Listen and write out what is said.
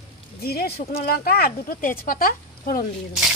জিরে, শুকনো লঙ্কা আর দুটো তেজপাতা ফোড়ন দিয়ে দেবো।